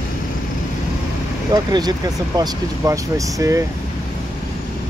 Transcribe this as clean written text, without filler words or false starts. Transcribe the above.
Eu acredito que essa parte aqui de baixo vai ser.